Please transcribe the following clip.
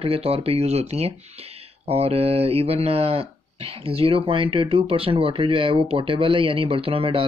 के तौर पे यूज़ होती हैं। और इवन 0.2% वाटर जो है वो पोर्टेबल है, यानी बर्तनों में डाल।